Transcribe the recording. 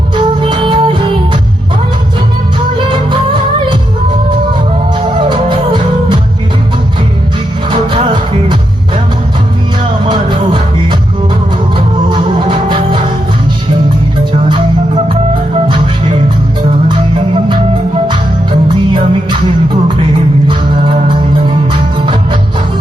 তুমি ওলে ওলে চিনে ফুলের কলি গো। মাটির বুকে বৃক্ষ থাকে, তেমন তুমি আমার বুকে গো। নিশি নির্জনে বসে দুজনে, তুমি আমি খেলবো প্রেমের লাই।